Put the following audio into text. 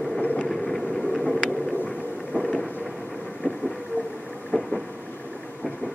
(no speech)